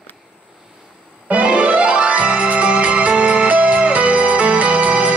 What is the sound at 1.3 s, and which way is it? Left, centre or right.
Music, right.